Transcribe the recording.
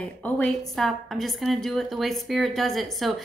Oh wait, stop. I'm just gonna do it the way Spirit does it. So